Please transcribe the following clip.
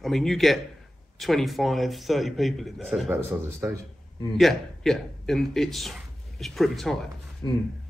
I mean, you get 25, 30 people in there. Sounds about the size of the stage. Yeah, and it's pretty tight.